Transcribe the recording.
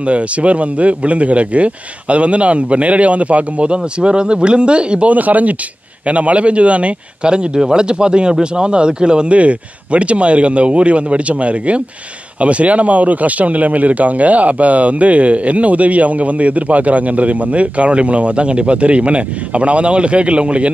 அந்த சிவர் வந்து விழுந்து கிடக்கு. அது வந்து நான் இப்போ நேரடியாக வந்து பார்க்கும்போது அந்த சிவர் வந்து விழுந்து இப்போ வந்து கரைஞ்சிட்டு, ஏன்னா மழை பெஞ்சது தானே, கரைஞ்சிட்டு வளைச்சு பார்த்தீங்க அப்படின்னு சொன்னால் வந்து அது கீழே வந்து வெளிச்சமாக இருக்குது, அந்த ஊரி வந்து வெளிச்சமாக இருக்குது. அப்போ சரியான ஒரு கஷ்டம் நிலைமையில் இருக்காங்க. அப்போ வந்து என்ன உதவி அவங்க வந்து எதிர்பார்க்குறாங்கன்றது வந்து காணொலி மூலமாக தான் கண்டிப்பாக தெரியும். என்ன அப்போ நான் வந்து அவங்கள்ட்ட கேட்கல உங்களுக்கு.